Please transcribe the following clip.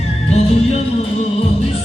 Adıyaman.